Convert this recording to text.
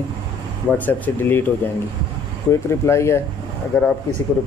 WhatsApp से delete हो जाएंगी। क्विक रिप्लाई है, अगर आप किसी को।